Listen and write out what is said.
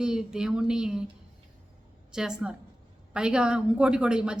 దేవుణ్ణి చేస్తున్నారు. పైగా ఇంకోటి కూడా ఈ మధ్య.